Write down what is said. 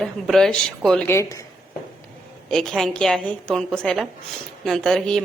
Brush, Colgate, एक हँकी आहे तोंड पुसायला. नंतर ही.